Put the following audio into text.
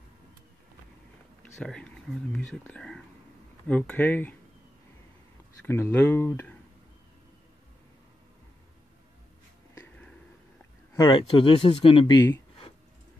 Sorry, there was the music there. Okay, it's going to load. Alright, so this is going to be